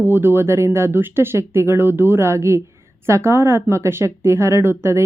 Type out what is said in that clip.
ಊದುವುದರಿಂದ ದುಷ್ಟಶಕ್ತಿಗಳು ದೂರಾಗಿ ಸಕಾರಾತ್ಮಕ ಶಕ್ತಿ ಹರಡುತ್ತದೆ.